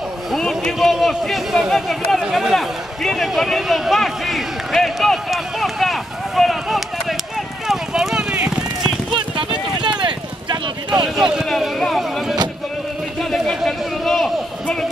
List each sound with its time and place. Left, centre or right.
0.3 s speech: centre
7.6 s clip-clop: centre
9.8 s clip-clop: right
11.1 s speech: centre
11.4 s a sound: centre